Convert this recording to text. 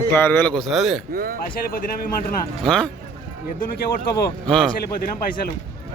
36,000కు వస్తుంది అది. పైసలు పొద్దున ఏమంటున్నా? ఆ? ఎద్దు నువ్వే కొట్టుకోబో. పైసలు పొద్దున పైసలు.